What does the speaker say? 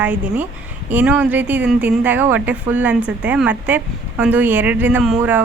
ಇದ್ದೀನಿ. ಏನೋ ಒಂದು ರೀತಿ ಇದನ್ನು ತಿಂದಾಗ ಹೊಟ್ಟೆ ಫುಲ್ ಅನಿಸುತ್ತೆ. ಮತ್ತು ಒಂದು 2ರಿಂದ 3.